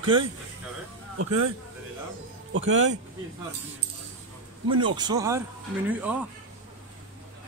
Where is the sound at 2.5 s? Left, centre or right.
Right.